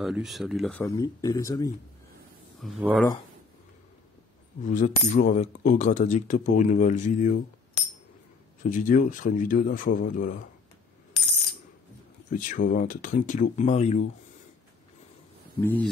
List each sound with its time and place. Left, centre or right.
0.0 s speech: centre
2.6 s speech: centre
4.6 s speech: left
12.3 s speech: left
15.6 s speech: centre